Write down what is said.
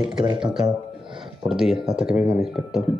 Quedar estancada por días hasta que venga el inspector.